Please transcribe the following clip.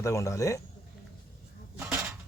ఉండాలి.